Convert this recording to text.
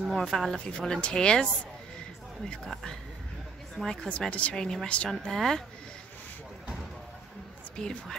More of our lovely volunteers. We've got Michael's Mediterranean restaurant there. It's beautiful.